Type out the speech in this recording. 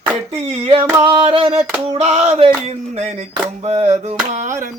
കെട്ടിയ മാരനെ കൂടാതെ ഇന്നെനിക്കൊമ്പതു മാരൻ.